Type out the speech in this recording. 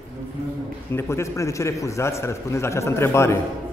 Mulțumesc mult. Ne puteți spune de ce refuzați să răspundeți la această întrebare?